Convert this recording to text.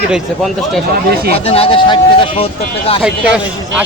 হয়েছে 50 টাকা বেশি। কদিন আগে 60 টাকা, 70 টাকা, 60 টাকা।